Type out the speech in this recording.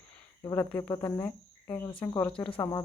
ഇവിടെ എത്തിയപ്പോൾ തന്നെ ഏകദേശം കുറച്ചൊരു സമാധാനം.